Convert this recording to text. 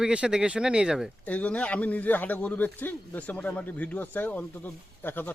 এসে দেখে শুনে নিয়ে যাবে। এই জন্য আমি নিজে হাটে গরু বেচছি, বেচে মোটামুটি ভিডিও চাই অন্তত 1000।